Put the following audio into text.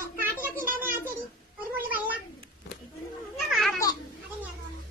കാട്ടിലൊക്കെ ഉണ്ടായിരുന്ന ആ ചെടി, ഒരു മുള്ളു വെള്ള.